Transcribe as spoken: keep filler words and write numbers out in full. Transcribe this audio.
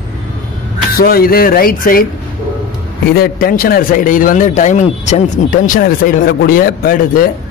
So இது right side, இது tensioner side. இது வந்து timing tensioner side வரக்கூடிய பேடு இது.